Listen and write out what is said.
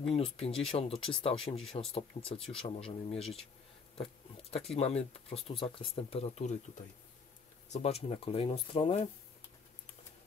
Minus 50 do 380 stopni Celsjusza możemy mierzyć. Taki mamy po prostu zakres temperatury tutaj. Zobaczmy na kolejną stronę.